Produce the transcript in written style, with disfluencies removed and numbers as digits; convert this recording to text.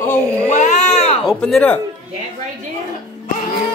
Oh, wow. Open it up. That right there?